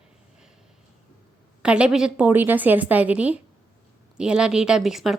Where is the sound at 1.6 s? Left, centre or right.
Centre.